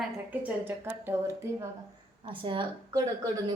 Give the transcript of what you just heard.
किचनच्या कट्ट्यावरती बघा अशा कडकडने.